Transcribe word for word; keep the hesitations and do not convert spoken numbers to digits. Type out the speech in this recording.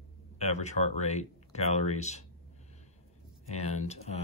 Average heart rate, calories, and uh,